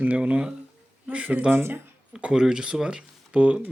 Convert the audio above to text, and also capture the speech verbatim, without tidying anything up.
Şimdi onu şuradan Nasıl açacağım? Koruyucusu var. Bu.